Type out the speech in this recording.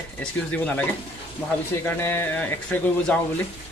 Excuse দিব নালাগে। মই ভাবিছোঁ সেইকাৰণে এক্সৰে কৰিব যাওঁ বুলি।